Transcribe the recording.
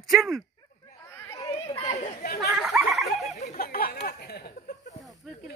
Chín.